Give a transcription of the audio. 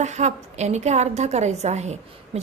Half यानी की अर्धा करायचा आहे. म्हणजे.